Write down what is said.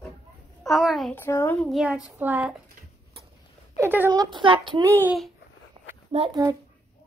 Alright, so yeah, it's flat. It doesn't look flat to me, but the